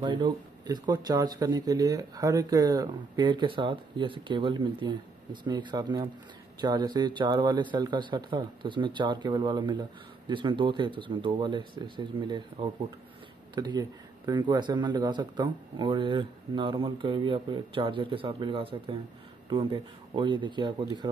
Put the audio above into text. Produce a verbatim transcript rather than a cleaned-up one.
भाई लोग इसको चार्ज करने के लिए हर एक पेयर के साथ ये ऐसे केबल मिलती हैं। इसमें एक साथ में आप चार, जैसे चार वाले सेल का सेट था तो इसमें चार केबल वाला मिला, जिसमें दो थे तो उसमें दो वाले ऐसे मिले आउटपुट। तो देखिए, तो इनको ऐसे मैं लगा सकता हूँ और ये नॉर्मल कोई भी आप चार्जर के साथ भी लगा सकते हैं टू एम्पेयर। और ये देखिए आपको दिख रहा।